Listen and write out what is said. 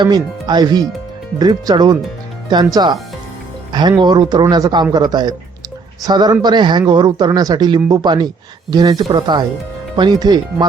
Thiamine IV drip चढवून त्यांचा hangover उतरवण्याचं काम करत आहेत. साधारणपणे हँगओव्हर उतरवण्यासाठी लिंबू पाणी घेण्याची प्रथा आहे, पण इथे.